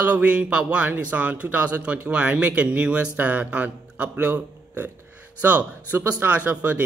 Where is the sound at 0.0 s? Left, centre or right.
Centre.